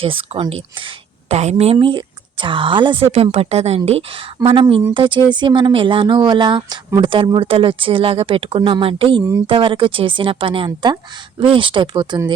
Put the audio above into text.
చేసుకోండి. టైం ఏమి చాలాసేపు ఏం పట్టదండి. మనం ఇంత చేసి మనం ఎలానో అలా ముడతలు ముడతలు వచ్చేలాగా పెట్టుకున్నామంటే ఇంతవరకు చేసిన పని అంతా వేస్ట్ అయిపోతుంది.